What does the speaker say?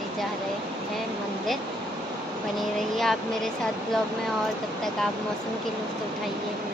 जा रहे हैं मंदिर। बने रहिए आप मेरे साथ ब्लॉग में और तब तक आप मौसम की लुत्फ़ उठाइए।